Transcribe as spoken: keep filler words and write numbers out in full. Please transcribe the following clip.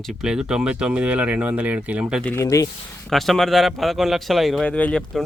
Chip లేదు. తొంభై తొమ్మిది వేల రెండు వందల ఏడు కిలోమీటర్ తిరిగింది. కస్టమర్ ధర పదకొండు లక్షల ఇరవై ఐదు వేలు చెప్తుండు.